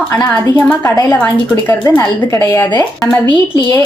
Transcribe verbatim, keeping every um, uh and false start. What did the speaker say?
ஆனால் அதிகமாக கடையில் வாங்கி குடிக்கிறது நல்லது கிடையாது. நம்ம வீட்லயே.